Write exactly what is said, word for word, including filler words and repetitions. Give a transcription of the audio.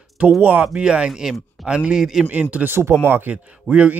to walk behind him and lead him into the supermarket where